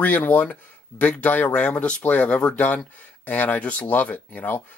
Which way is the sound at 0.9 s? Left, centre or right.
Left.